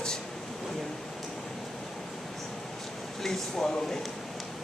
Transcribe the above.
Please follow me.